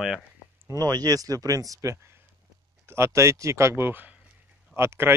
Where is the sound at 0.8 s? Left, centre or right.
Right.